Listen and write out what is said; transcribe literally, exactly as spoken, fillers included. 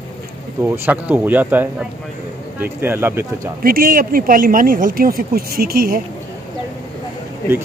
तो शक तो हो जाता है। अब देखते हैं, अल्लाह बेहतर जानता। P T I अपनी पार्लिमानी गलतियों से कुछ सीखी है? देखिए।